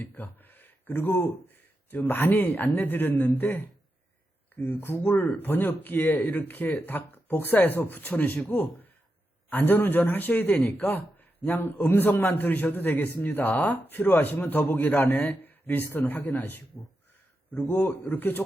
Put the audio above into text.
그리고 좀 많이 안내 드렸는데 그 구글 번역기에 이렇게 다 복사해서 붙여놓으시고 안전운전 하셔야 되니까 그냥 음성만 들으셔도 되겠습니다. 필요하시면 더보기란에 리스트는 확인하시고 그리고 이렇게.